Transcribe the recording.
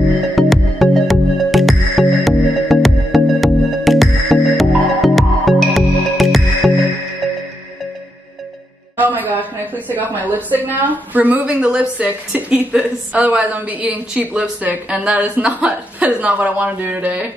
Oh my gosh, can I please take off my lipstick now? Removing the lipstick to eat this. Otherwise I'm gonna be eating cheap lipstick, and that is not what I want to do today.